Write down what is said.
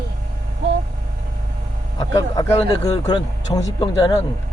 아까 근데 그런 정신병자는.